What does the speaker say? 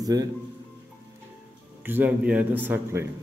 Güzel bir yerde saklayın.